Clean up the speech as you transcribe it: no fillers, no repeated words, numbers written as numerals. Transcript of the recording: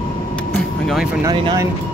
I'm going from 99.